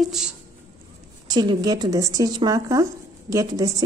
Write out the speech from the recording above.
Till you get to the stitch marker, get to the